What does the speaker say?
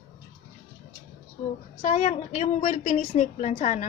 So, sayang yung well-pin snake plant sana.